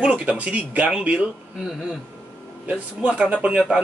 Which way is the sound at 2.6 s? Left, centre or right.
Centre.